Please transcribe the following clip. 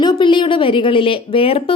വൈലോപ്പിള്ളിയുടെ വരികളിലെ വേർപ്പ്.